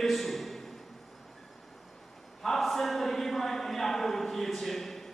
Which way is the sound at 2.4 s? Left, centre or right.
Centre.